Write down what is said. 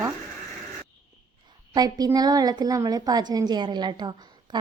പൈപ്പിൽ നിന്നുള്ള വെള്ളത്തിൽ നമ്മൾ പാചകം ചെയ്യാറില്ല കേട്ടോ.